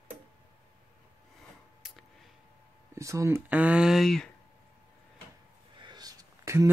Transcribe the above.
It's on a